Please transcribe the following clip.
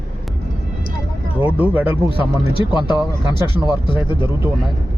Road వెడల్పుకు సంబంధించి కొంత construction works అయితే జరుగుతూ ఉన్నాయి.